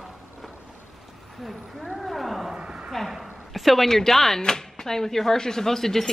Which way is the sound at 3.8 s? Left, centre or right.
Centre.